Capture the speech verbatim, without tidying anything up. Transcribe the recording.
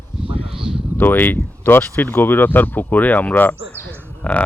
তো এই দশ ফিট গভীরতার পুকুরে আমরা।